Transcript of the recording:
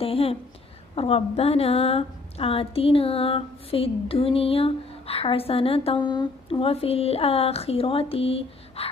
हैं। रब्बना आतिना फ़िद दुनिया हसनतन व फ़िल आखिरति।